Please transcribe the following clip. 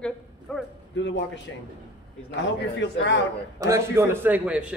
Good. All right. Do the walk of shame. I hope you feel proud. I'm actually doing the segue of shame.